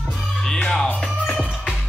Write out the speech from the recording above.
Já.